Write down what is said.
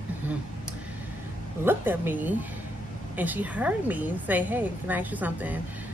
Looked at me and she heard me say, hey, can I ask you something?